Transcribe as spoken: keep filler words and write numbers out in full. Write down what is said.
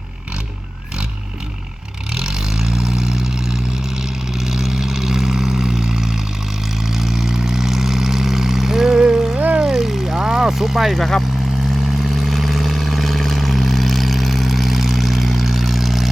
เอ้ยอ้าวซุปใบอีกแล้วครับ